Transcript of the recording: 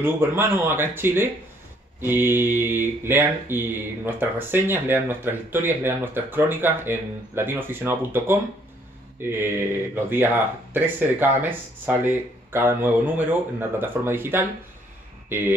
Club hermano acá en Chile. Y lean nuestras reseñas, lean nuestras historias, lean nuestras crónicas en latinoaficionado.com. Los días 13 de cada mes sale cada nuevo número en una plataforma digital.